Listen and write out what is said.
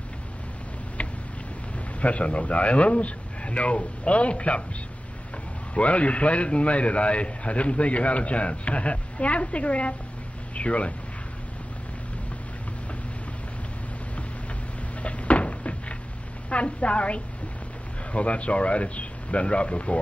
Professor, no diamonds. No, all clubs. Well, you played it and made it. I didn't think you had a chance. May I have a cigarette? Surely. I'm sorry. Oh, that's all right. It's been dropped before.